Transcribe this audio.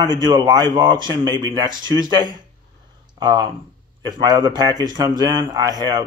To do a live auction maybe next Tuesday. If my other package comes in, I have